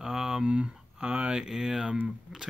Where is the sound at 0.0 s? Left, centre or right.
Centre.